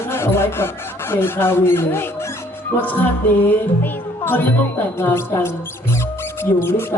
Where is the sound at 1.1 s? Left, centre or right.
Left.